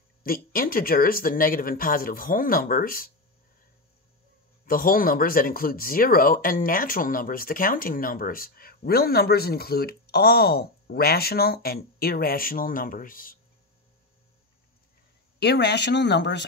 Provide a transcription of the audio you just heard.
The integers, the negative and positive whole numbers, the whole numbers that include zero, and natural numbers, the counting numbers. Real numbers include all rational and irrational numbers. Irrational numbers